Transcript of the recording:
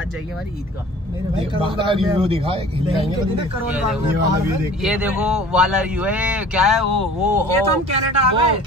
आज जाइए हमारी ईदगाह। मेरे भाई करोल बाग में दिखा, ये देखो वाला व्यू है, क्या है वो ये तो हम कनाडा आ गए।